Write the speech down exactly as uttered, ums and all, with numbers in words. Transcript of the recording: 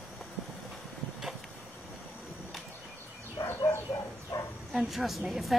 And trust me, if that